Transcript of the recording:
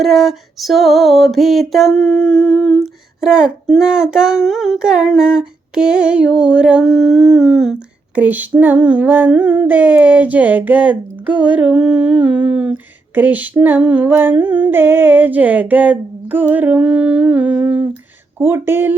శోభితం రత్నకంకణ కేయూరం కృష్ణం వందే జగద్గురుం, కృష్ణం వందే జగద్గురుం. కుటిల.